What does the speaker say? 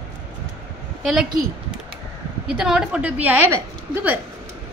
ஏ lucky, இத்தனை ஓட்டை போட்டு வைப்பியா? ஏ இங்க பாரு.